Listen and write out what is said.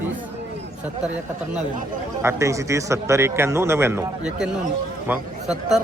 70 71 99. 8830709199. 91. मग? 70.